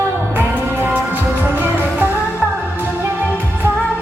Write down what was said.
ไม่อยากจะทำให้ฟ้าต้องทำยังไง